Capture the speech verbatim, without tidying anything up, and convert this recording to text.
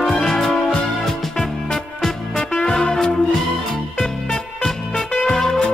(no speech)